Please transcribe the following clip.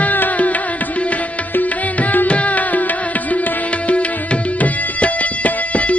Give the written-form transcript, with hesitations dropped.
جھمراں، وے نہ مار جھمراں۔